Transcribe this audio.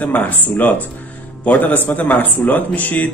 محصولات. وارد قسمت محصولات می‌شید.